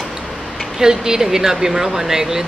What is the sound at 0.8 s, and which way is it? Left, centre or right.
Speech, centre.